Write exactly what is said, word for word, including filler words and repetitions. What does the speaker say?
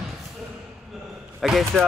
Okay, so.